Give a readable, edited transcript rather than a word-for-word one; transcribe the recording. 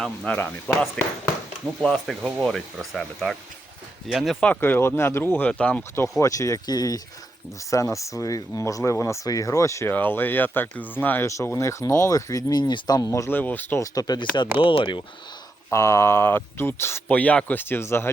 На рамі. Пластик. Ну, пластик говорить про себе, так? Я не факаю одне друге, там хто хоче, який все на свої, можливо, на свої гроші, але я так знаю, що у них нових відмінність там, можливо, 100-150 доларів, а тут по якості взагалі.